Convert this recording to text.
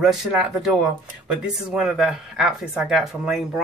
Rushing out the door, but this is one of the outfits I got from Lane.